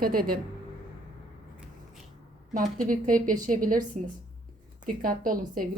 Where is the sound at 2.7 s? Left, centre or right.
Right.